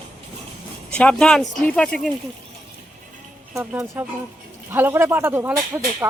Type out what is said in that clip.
সাবধান, স্লিপ আছে কিন্তু, সাবধান সাবধান, ভালো করে পাটা দো, ভালো করে দো।